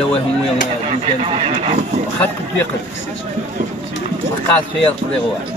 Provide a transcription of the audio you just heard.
Wa hum waxxa tqeddiqed. Qqaɛ cwiya qḍiɣ wa.